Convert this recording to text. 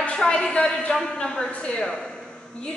Try to go to jump number 2. You